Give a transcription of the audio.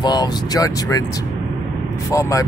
Involves judgment for my